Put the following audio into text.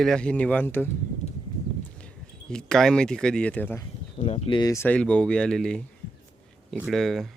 आहे निवांत. ही काय माहिती कधी येते आता. आणि आपले साहिल भाऊ बी आलेले इकडं.